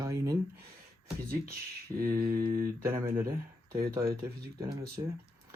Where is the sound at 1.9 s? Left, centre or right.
Centre.